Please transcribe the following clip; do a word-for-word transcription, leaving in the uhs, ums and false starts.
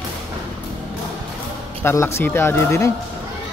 Tarlac City adi din eh.